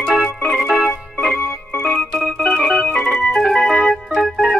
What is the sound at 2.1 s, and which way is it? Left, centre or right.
Organ, centre.